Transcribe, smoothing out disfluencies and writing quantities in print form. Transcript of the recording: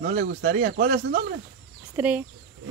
No le gustaría. ¿Cuál es su nombre? Estrella.